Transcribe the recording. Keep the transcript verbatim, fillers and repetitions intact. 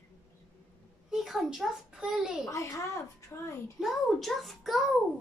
Nikon, just pull it. I have tried. No, just go.